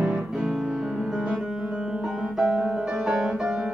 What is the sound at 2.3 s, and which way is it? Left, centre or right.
Music, centre.